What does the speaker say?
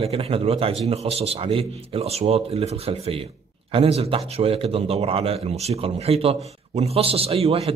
لكن إحنا دلوقتي عايزين نخصص عليه الأصوات اللي في الخلفية. هننزل تحت شوية كده ندور على الموسيقى المحيطة ونخصص اي واحد.